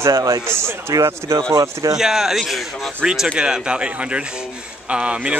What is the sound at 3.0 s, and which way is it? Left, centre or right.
Speech, centre.